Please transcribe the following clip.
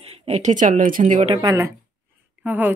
ଏଠି ଚଲାଉଛନ୍ତି ଗୋଟେ ପାଲା। ହଉ।